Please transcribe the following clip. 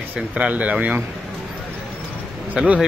Central de la Unión. Saludos ahí.